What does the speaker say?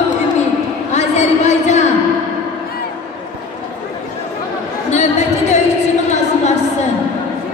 Ümid, Azərbaycan. Növbəti döyüşçünü hazırlaşsın.